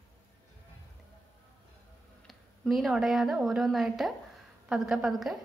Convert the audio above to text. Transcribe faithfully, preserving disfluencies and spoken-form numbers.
മീൻ ഉടയാതെ ഓരോന്നായിട്ട് പതുക്കെ പതുക്കെ.